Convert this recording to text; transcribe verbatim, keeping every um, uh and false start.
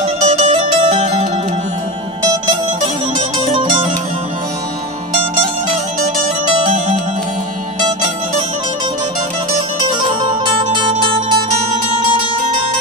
(no speech)